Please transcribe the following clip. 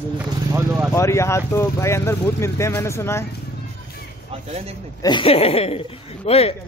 और यहाँ तो भाई अंदर भूत मिलते हैं, मैंने सुना है। चलें देखने। ओए।